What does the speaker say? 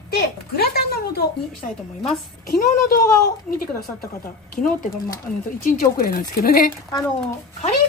で、グラタンの素にしたいと思います。昨日の動画を見てくださった方、昨日っていうか、1日遅れなんですけどね、カレー